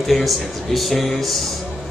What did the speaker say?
Meetings, exhibitions.